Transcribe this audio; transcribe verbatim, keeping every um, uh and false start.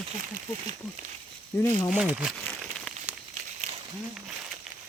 อยู่ในเงาไม้พุ่น